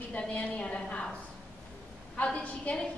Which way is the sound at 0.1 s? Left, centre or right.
Centre.